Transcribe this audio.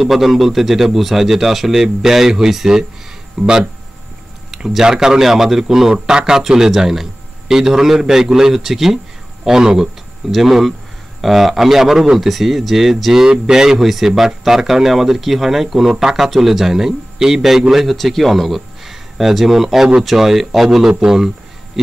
উপাদান বলতে যেটা বোঝায়, যেটা আসলে ব্যয় হয়েছে বাট যার কারণে আমাদের কোনো টাকা চলে যায় নাই, এই ধরনের ব্যয়গুলাই হচ্ছে কি অনগদ। যেমন আমি আবারও বলতেছি যে যে ব্যয় হয়েছে বাট তার কারণে আমাদের কি হয় নাই, কোনো টাকা চলে যায় নাই, এই ব্যয়গুলাই হচ্ছে কি অনগদ। যেমন অবচয়, অবলোপন,